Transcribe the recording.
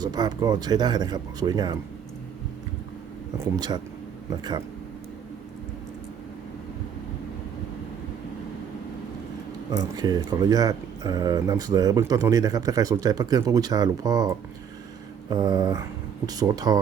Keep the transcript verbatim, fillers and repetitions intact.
สภาพก็ใช้ได้นะครับ สวยงาม คมชัดนะครับ โอเค ขออนุญาตนำเสนอเบื้องต้นเท่านี้นะครับ ถ้าใครสนใจพระเครื่องพระบูชาหลวงพ่อ พุทธโสธร